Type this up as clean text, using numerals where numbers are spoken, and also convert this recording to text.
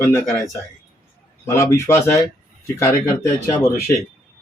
करायचं आहे. मला विश्वास आहे की कार्यकर्त्याच्या भरोसे.